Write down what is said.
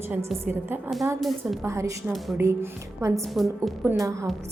Chances ಇರುತ್ತೆ. ಅದಾದಮೇಲೆ ಸ್ವಲ್ಪ ಅರಿಶಿನ ಪುಡಿ, 1 ಸ್ಪೂನ್ ಉಪ್ಪನ್ನು.